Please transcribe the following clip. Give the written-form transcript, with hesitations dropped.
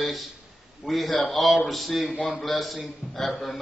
We have all received one blessing after another.